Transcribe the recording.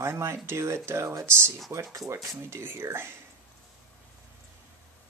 I might do it though. Let's see, what can we do here?